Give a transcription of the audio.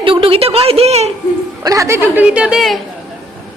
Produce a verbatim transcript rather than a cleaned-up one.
ডুগডুগিটা কয় দে, ওর হাতে ডুগডুগিটা দে।